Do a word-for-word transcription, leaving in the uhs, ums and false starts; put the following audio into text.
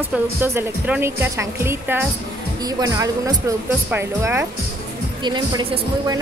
Productos de electrónica, chanclitas y bueno, algunos productos para el hogar. Tienen precios muy buenos.